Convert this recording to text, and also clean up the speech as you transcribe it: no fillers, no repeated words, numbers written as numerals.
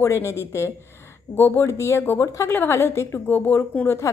এনে দিতে, গোবর দিয়ে, গোবর থাকলে ভালো হতো, একটু গোবর কুঁড়ো।